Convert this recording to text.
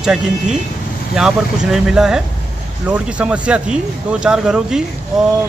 Checking थी, यहाँ पर कुछ नहीं मिला है। लोड की समस्या थी 2-4 घरों की और।